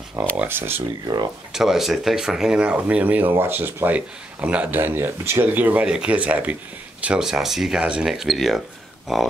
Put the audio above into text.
Oh, that's a sweet girl. Tell I say thanks for hanging out with me and Mila and watching us play. I'm not done yet, but you got to give everybody a kiss happy. Tell us I'll see you guys in the next video. Oh.